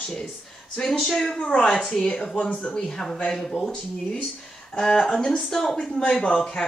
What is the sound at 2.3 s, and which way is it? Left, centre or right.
Speech, left.